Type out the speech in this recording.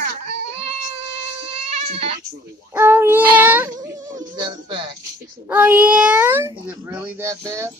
Oh yeah? Is that a fact? Oh yeah? Is it really that bad?